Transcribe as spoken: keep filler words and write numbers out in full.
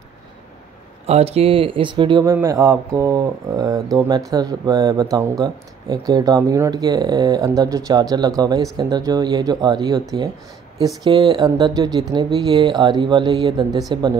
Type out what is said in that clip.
आज की इस वीडियो में मैं आपको दो मेथड बताऊंगा। एक ड्रम यूनिट के अंदर जो चार्जर लगा हुआ है, इसके अंदर जो ये जो आरी होती है, इसके अंदर जो जितने भी ये आरी वाले ये डंडे से बने।